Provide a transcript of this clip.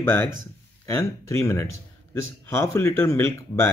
Bags and 3 minutes. This half a liter milk bag.